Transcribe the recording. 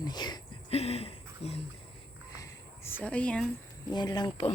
Yan. So, ayan. Yan lang po.